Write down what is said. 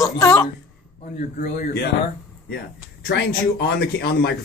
On your grill or your car. Yeah. Try and chew on the microphone.